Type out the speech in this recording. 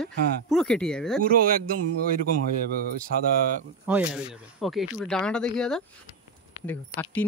হ্যাঁ, পুরো কেটে যাবে, তাই তো? পুরো একদম ওইরকম হয়ে যাবে, ওই সাদা হয়ে যাবে। ওকে, একটু ডানাটা দেখি দাদা, দেখুন। আর 3।